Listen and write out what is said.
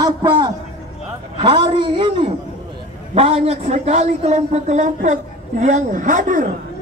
Apa hari ini banyak sekali kelompok-kelompok yang hadir.